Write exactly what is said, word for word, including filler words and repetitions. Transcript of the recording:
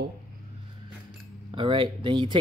All right, then you take